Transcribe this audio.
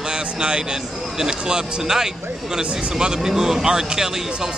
Last night and in the club tonight, we're going to see some other people. R. Kelly's hosting.